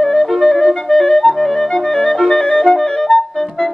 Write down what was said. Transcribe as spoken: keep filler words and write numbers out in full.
(no speech)